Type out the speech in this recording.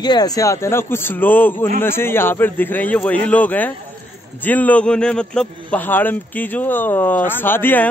ये ऐसे आते हैं ना कुछ लोग, उनमें से यहाँ पर दिख रहे हैं, ये वही लोग हैं जिन लोगों ने मतलब पहाड़ की जो शादियां हैं।